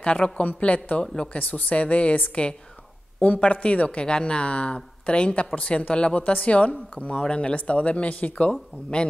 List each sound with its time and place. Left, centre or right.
0.0 s a woman's voice: left